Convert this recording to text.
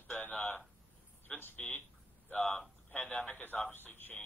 It's been speed. The pandemic has obviously changed.